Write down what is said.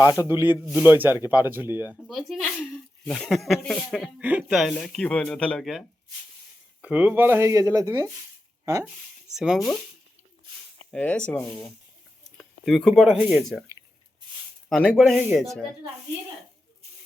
পাটা দুলিয়ে দুলোইছে আর কি, পাটা ঝুলিয়ে। বলছি না, পড়ে যাবে। তাইলে কি বলবো তাহলে ওকে? খুব বড় হয়ে গিয়েছিলে তুমি। হ্যাঁ শিববাবু, এ শিববাবু, তুমি খুব বড় হয়ে গিয়েছো, অনেক বড় হয়ে গিয়েছো। দরজাটা লাগিয়ে না।